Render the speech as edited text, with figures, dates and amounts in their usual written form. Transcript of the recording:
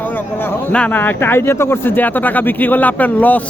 না না, একটা আইডিয়া তো করছে যে এত টাকা বিক্রি করলে আপনার লস।